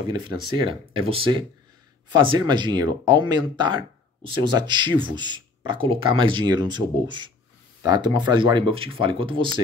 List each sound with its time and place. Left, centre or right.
0.0 s speech: centre